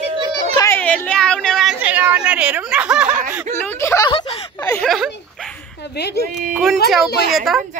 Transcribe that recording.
खै हेर्ने आउने मान्छेको अनुहार हेरौँ न, लुक्यो। कुन च्याउ पो यो त?